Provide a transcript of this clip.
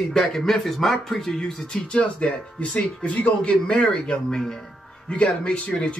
Back in Memphis, my preacher used to teach us that, you see, if you're going to get married, young man, you got to make sure that you